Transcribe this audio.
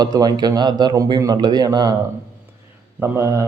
பார்த்து வாங்கிக்கோங்க, அதுதான் ரொம்பவும் நல்லது. ஏன்னா நம்ம.